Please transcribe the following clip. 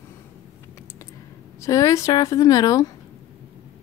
So I always start off in the middle.